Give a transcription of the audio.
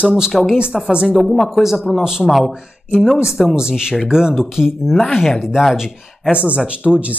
Pensamos que alguém está fazendo alguma coisa para o nosso mal e não estamos enxergando que, na realidade, essas atitudes